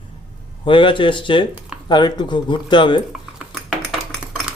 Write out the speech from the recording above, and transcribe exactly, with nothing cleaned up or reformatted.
হয়ে গেছে, এসছে, আর একটু ঘুরতে হবে।